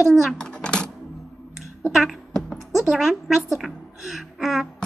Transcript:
Ширине. Итак, и белая мастика.